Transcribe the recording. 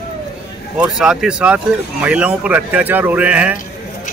और साथ ही साथ महिलाओं पर अत्याचार हो रहे हैं।